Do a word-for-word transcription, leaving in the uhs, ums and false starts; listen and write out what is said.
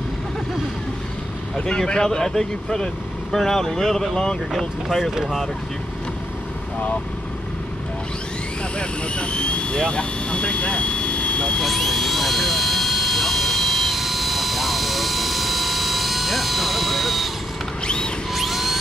I think you probably, I think you put it burn out a little bit longer, get the tires a little hotter. You. Oh. Yeah. Not bad for no tension. Yeah. Yeah. I'll take that. No tension or new motor. Yeah. Down. Yeah. No, that was good.